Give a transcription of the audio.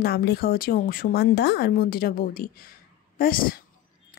নাম লেখা হচ্ছে অংশুমান দা আর মন্দিরা বৌদি। ব্যাস।